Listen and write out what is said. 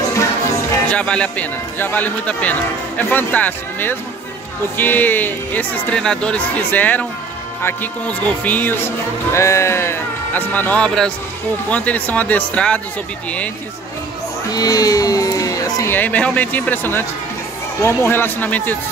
Já vale a pena, já vale muito a pena. É fantástico mesmo o que esses treinadores fizeram aqui com os golfinhos, as manobras, o quanto eles são adestrados, obedientes. E assim, é realmente impressionante como o relacionamento